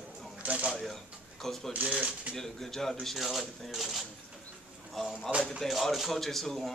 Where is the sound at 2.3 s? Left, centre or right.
Centre.